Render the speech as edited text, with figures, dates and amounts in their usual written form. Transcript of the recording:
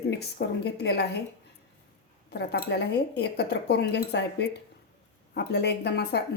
Mix करून घेतलेलं आहे. तर आता आपल्याला हे एकत्र करून घ्यायचं आहे पीठ. आपल्याला एकदम असा.